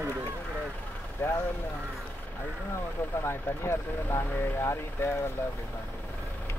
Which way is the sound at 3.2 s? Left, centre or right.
Left.